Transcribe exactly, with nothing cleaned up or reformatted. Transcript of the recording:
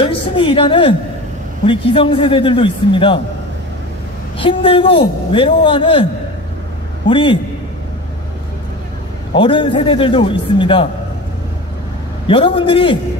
열심히 일하는 우리 기성세대들도 있습니다. 힘들고 외로워하는 우리 어른 세대들도 있습니다. 여러분들이